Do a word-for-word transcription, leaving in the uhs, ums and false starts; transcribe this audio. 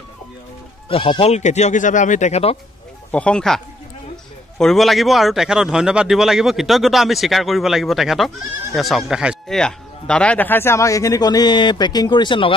এই সফল খেতিয়ক হিচাপে আমি তেখেতক প্ৰশংসা কৰিব লাগিব আৰু তেখেতক ধন্যবাদ দিব লাগিব, কৃতজ্ঞতা আমি স্বীকাৰ কৰিব লাগিব তেখেতক। এয়া চাওক, দেখাইছে, এয়া দাদাই দেখাইছে আমাক এইখিনি কণী পেকিং কৰিছে নগা।